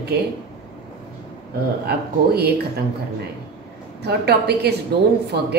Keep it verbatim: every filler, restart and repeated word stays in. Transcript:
के आपको ये ख़त्म करना है। Third topic is don't forget.